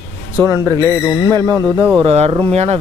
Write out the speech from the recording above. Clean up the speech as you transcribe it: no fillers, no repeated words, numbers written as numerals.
so நண்பர்களே, இது உண்மையிலுமே வந்து ஒரு அருமையான